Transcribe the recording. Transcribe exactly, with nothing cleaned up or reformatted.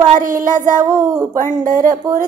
वारीला जाऊ पंढरपूर.